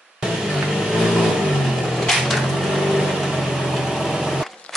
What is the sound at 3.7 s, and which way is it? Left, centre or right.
Vehicle, centre.